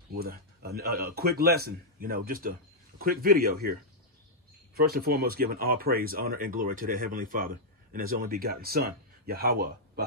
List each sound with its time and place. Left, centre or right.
0.1 s speech: right
4.7 s speech: right